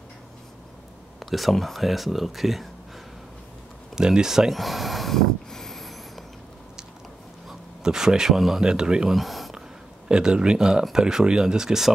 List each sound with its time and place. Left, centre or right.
1.2 s speech: centre
3.9 s a sound: centre
7.8 s speech: centre
8.6 s speech: centre
9.1 s a sound: centre
10.0 s speech: centre